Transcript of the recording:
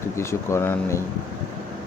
কিছু করার নেই।